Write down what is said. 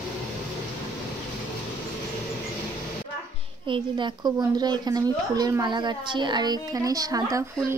এই যে দেখো বন্ধুরা, এখানে আমি ফুলের মালা কাটছি, আর এখানে সাদা ফুল।